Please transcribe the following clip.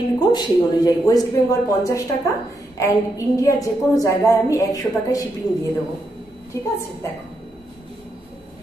Pin code সেই অনুযায়ী West Bengal 50 টাকা অ্যান্ড ইন্ডিয়ার যে কোনো জায়গায় আমি 100 টাকায় শিপিং দিয়ে দেবো, ঠিক আছে? দেখো।